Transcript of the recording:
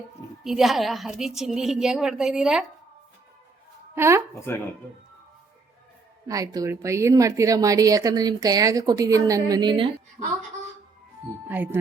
ಇದು ಹರ್ದಿ ಚಿಂದಿ ಹಿಂಗ್ಯಾಕೆ ಮಾಡ್ತಾ ಇದ್ದೀರಾ? ಹಾಂ, ಆಯ್ತು ತಗೊಳ್ಳಿಪ್ಪ, ಏನು ಮಾಡ್ತೀರಾ ಮಾಡಿ. ಯಾಕಂದ್ರೆ ನಿಮ್ಮ ಕೈಯಾಗ ಕೊಟ್ಟಿದ್ದೀನಿ ನನ್ನ ಮನೇನ. ಆಯ್ತು.